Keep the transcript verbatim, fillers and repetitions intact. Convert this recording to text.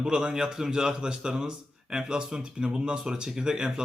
Buradan yatırımcı arkadaşlarımız enflasyon tipini bundan sonra çekirdek enflasyon